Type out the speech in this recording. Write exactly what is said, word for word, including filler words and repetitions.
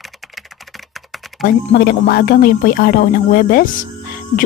Magandang umaga. Ngayon po ay araw ng Huwebes,